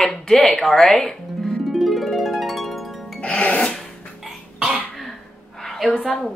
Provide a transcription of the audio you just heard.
Dick, all right? It was on.